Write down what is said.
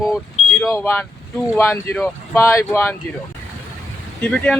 401210510। Tibetan.